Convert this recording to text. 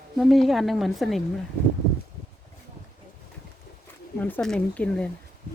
มันมีอีกอันหนึ่งเหมือนสนิมเลย เหมือนสนิมกินเลยนะ